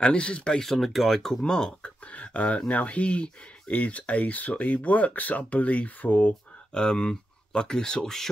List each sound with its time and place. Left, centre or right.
0.0 s speech: left
0.7 s speech: centre
1.8 s speech: left
6.7 s speech: centre